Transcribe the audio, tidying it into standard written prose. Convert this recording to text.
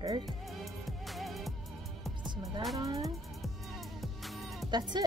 Put some of that on. That's it.